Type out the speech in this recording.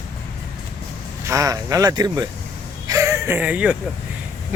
நல்லா திரும்பு. ஐயோ.